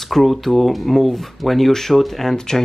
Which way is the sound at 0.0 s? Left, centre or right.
Centre.